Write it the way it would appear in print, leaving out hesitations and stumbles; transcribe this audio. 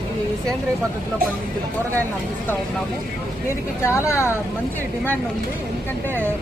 ఈ సేంద్రియ పద్ధతిలో పండించిన కూరగాయలను అందిస్తూ ఉన్నాము. దీనికి చాలా మంచి డిమాండ్ ఉంది. ఎందుకంటే